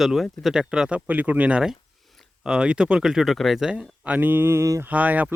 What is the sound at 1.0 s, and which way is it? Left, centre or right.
Speech, right.